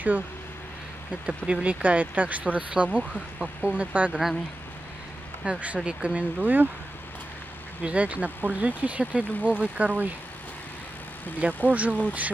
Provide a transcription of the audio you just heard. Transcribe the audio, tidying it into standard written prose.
Это привлекает, так что расслабуха по полной программе. Так что рекомендую. Обязательно пользуйтесь этой дубовой корой. И для кожи лучше.